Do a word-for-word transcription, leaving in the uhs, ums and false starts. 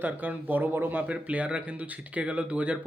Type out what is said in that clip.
তার কারণ বড় বড় মাপের প্লেয়াররা কিন্তু ছিটকে গেল দু হাজার।